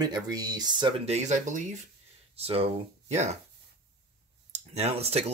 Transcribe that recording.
Every 7 days, I believe. So, yeah. Now let's take a